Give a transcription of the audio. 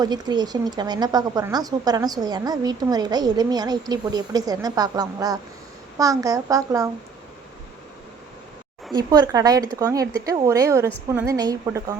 Ajith creation. இன்றைக்கி நம்ம என்ன பார்க்க போகிறோம்னா, சூப்பரான சுவையான வீட்டு முறையில் எளிமையான இட்லி பொடி எப்படி செய்யணும்னு பார்க்கலாங்களா? வாங்க பார்க்கலாம். இப்போ ஒரு கடாய் எடுத்துக்கோங்க. எடுத்துகிட்டு ஒரே ஒரு ஸ்பூன் வந்து நெய் போட்டுக்கோங்க.